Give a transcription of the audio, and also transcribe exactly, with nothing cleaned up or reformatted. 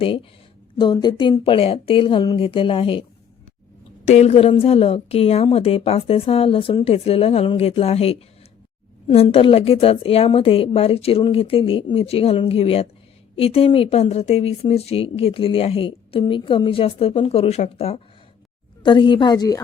दोन ते तीन पळ्या तेल घालून घेतलेलं आहे. तेल गरम झालं की यामध्ये पाच ते सहा लसूण ठेचलेला घालून घेतला आहे. नंतर लगेचच यामध्ये बारीक चिरून घेतलेली मिरची घालून घेऊयात. इथे मी पंधरा ते वीस मिरची घेतलेली आहे, तुम्ही कमी जास्त पण करू शकता. तर ही भाजी.